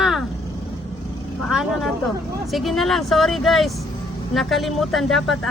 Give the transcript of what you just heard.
Paano na to? Sige na lang, sorry guys. Nakalimutan dapat.